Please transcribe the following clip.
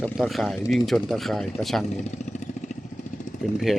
กับตาข่ายวิ่งชนตาข่ายกระชังนี้นะ เป็นแผล